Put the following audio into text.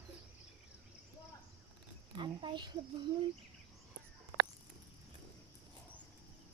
Atay bangon.